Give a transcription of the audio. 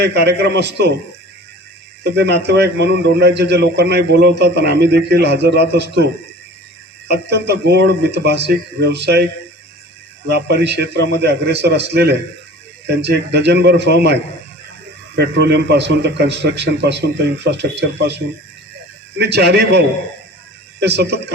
कार्यक्रम असतो तर ते नातेवाईक म्हणून दोंडाईच्या ज्या लोकांनाही बोलवतात आणि आम्ही देखील हजर राहत असतो. अत्यंत गोड, मितभाषिक, व्यावसायिक, व्यापारी क्षेत्रामध्ये अग्रेसर असलेले त्यांचे एक डझनभर फर्म आहेत, पेट्रोलियमपासून तर कन्स्ट्रक्शनपासून तर इन्फ्रास्ट्रक्चरपासून, आणि चारही भाऊ हे सतत.